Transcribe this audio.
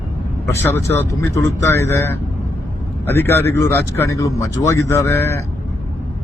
ಭ್ರಷ್ಟಾಚಾರ ತುಂಬಿ ತುಳುಕ್ತಾ ಇದೆ. ಅಧಿಕಾರಿಗಳು, ರಾಜಕಾರಣಿಗಳು ಮಜವಾಗಿದ್ದಾರೆ.